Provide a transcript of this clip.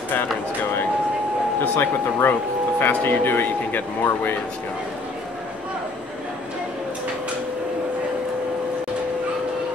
Patterns going. Just like with the rope, the faster you do it, you can get more waves going.